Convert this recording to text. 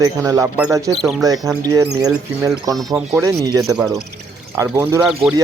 এখানে লাভবার্ড আছে, তোমরা এখান দিয়ে male female confirm করে নিয়ে যেতে পারো। আর বন্ধুরা, গড়িয়া।